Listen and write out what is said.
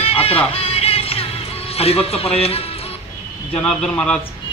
11 हरिभक्तपरायण Janardan Maharaj.